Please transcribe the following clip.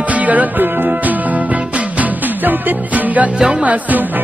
ကြီးကတော့တူ ကျောင်းတက်ချိန်ကကျောင်းမှာဆုံး။